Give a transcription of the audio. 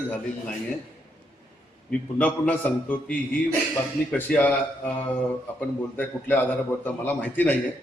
झालेली नाही आहे. मी पुन्हा पुन्हा सांगतो की ही बातमी कशी आपण बोलताय, कुठल्या आधारावर बोलताय, मला माहिती नाही आहे.